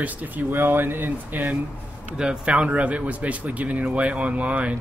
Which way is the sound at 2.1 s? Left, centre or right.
Centre.